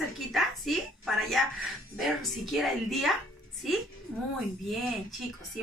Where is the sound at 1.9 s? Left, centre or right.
Centre.